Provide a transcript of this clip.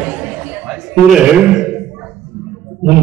ಅಂದರೆ.